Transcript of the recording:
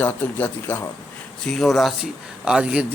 জাতক জাতিকা হন। সিংহ রাশি আজকের।